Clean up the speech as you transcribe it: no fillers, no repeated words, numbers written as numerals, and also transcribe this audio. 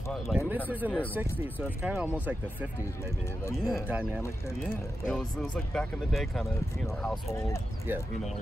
Like, and this is in the 60s, so it's kind of almost like the 50s maybe, like the dynamic there. Yeah, it was like back in the day kind of, you know, household. Yeah. You know,